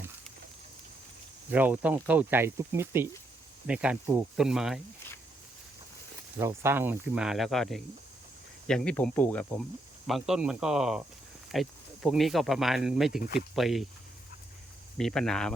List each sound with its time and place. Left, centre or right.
1.5 s speech: centre
6.4 s speech: centre
13.1 s speech: left
13.6 s speech: centre
14.9 s speech: centre